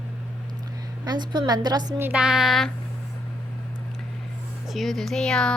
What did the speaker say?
한 스푼 만들었습니다. 지우 드세요.